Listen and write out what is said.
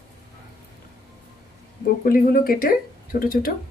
ব্রোকলিগুলো কেটে ছোট ছোট।